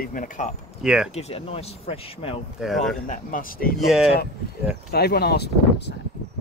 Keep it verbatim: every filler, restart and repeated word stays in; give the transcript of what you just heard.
Leave them in a cup. Yeah. It gives it a nice fresh smell Yeah, rather than that musty yeah. up. Yeah. So everyone asks, what's that?